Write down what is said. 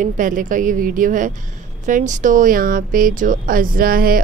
दिन पहले का ये वीडियो है फ्रेंड्स। तो यहाँ पे जो अज़रा है।